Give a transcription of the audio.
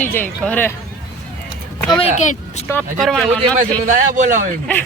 જઈ ઘરે. હવે ક્યાંય સ્ટોપ કરવાનો નથી. બોલાવે.